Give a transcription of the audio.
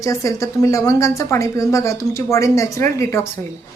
असेल तर तुम्ही लवंगांचं पाणी पिऊन बघा, तुमची body natural detox होईल.